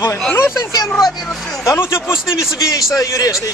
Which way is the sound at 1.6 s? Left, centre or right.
Left.